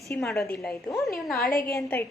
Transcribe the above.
ಬಿಸಿ ಮಾಡೋದಿಲ್ಲ ಇದು. ನೀವು ನಾಳೆಗೆ ಅಂತ.